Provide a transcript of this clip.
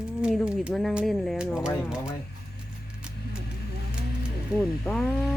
มีลูกหวิดมานั่งเล่นแล้วเนาะ หัวไว้หัวไว้ ปุ่นป้า